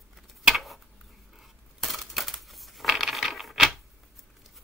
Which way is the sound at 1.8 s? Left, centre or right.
Centre.